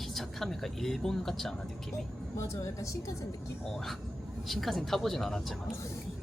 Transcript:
기차 타면 약간 일본 같지 않아, 느낌이? 맞아, 약간 신칸센 느낌? 어, 신칸센 타보진 않았지만.